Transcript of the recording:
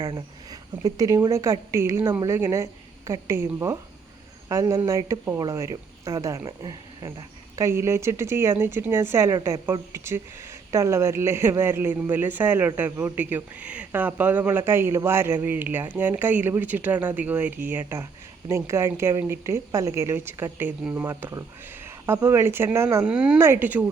ആണ്. അപ്പോൾ ഇത്തിരിയും കൂടെ കട്ടിയിൽ നമ്മളിങ്ങനെ കട്ട് ചെയ്യുമ്പോൾ അത് നന്നായിട്ട് പോള വരും. അതാണ് വേണ്ട. കയ്യിൽ വെച്ചിട്ട് ചെയ്യാമെന്ന് വെച്ചിട്ട് ഞാൻ സെലോ ടേപ്പ് ഒട്ടിച്ച് തള്ളവിരലിന്മേൽ സെലോ ടേപ്പ് ഒട്ടിക്കും. അപ്പോൾ നമ്മളെ കയ്യിൽ വര വീഴില്ല. ഞാൻ കയ്യിൽ പിടിച്ചിട്ടാണ് അധികം അരിയുക കേട്ടോ. നിങ്ങൾക്ക് കാണിക്കാൻ വേണ്ടിയിട്ട് പലകയിൽ വെച്ച് കട്ട് ചെയ്തെന്ന് മാത്രമേ ഉള്ളൂ. അപ്പോൾ വെളിച്ചെണ്ണ നന്നായിട്ട്.